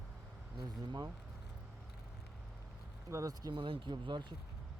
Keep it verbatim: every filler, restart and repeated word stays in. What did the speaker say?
Не знімав. Зараз такий маленький обзорчик.